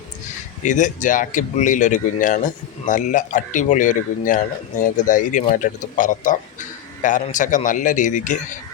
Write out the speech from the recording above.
ഇത് ജാക്കിപ്പുള്ളിയിലൊരു കുഞ്ഞാണ്. നല്ല അടിപൊളി ഒരു കുഞ്ഞാണ്. നിങ്ങൾക്ക് ധൈര്യമായിട്ടെടുത്ത് പറത്താം. പാരൻസൊക്കെ നല്ല രീതിക്ക്.